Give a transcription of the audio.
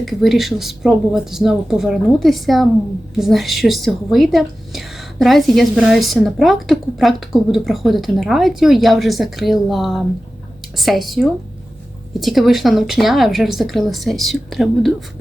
Вирішила спробувати знову повернутися. Не знаю, що з цього вийде. Наразі я збираюся на практику. Практику буду проходити на радіо. Я вже закрила сесію. Я тільки вийшла на навчання, я вже закрила сесію. Треба буду.